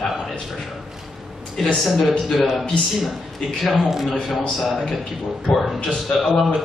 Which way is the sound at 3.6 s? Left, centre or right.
Centre.